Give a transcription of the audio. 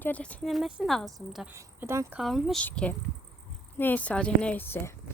Silinmesi lazımdı. Neden kalmış ki? Neyse hadi neyse.